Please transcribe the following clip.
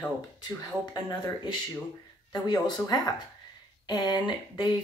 Help to help another issue that we also have. And they